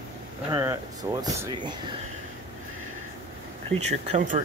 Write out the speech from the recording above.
Alright, so let's see. Creature Comfort.